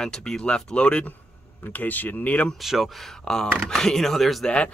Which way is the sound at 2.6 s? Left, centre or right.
Centre.